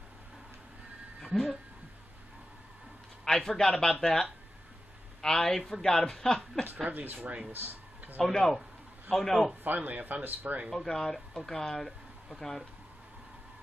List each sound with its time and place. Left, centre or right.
1.2 s a sound: centre
3.3 s speech: centre
6.9 s speech: right
7.5 s a sound: right
8.2 s speech: centre
9.6 s speech: right
10.7 s speech: centre